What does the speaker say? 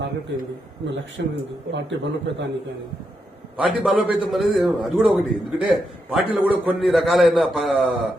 Target ఏంది? మీ లక్ష్యం ఏంది పార్టీ బలోపేతానికి అని? పార్టీ బలోపేతం అనేది అది కూడా ఒకటి. ఎందుకంటే పార్టీలో కూడా కొన్ని రకాలైన